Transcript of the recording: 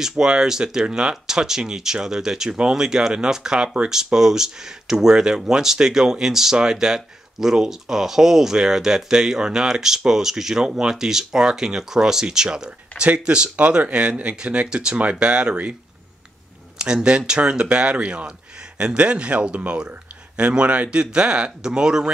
Wires that they're not touching each other, that you've only got enough copper exposed to where that once they go inside that little hole there, that they are not exposed, because you don't want these arcing across each other. Take this other end and connect it to my battery, and then turn the battery on, and then held the motor. And when I did that, the motor